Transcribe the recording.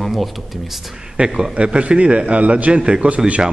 Molto ottimista. Ecco, per finire alla gente cosa diciamo?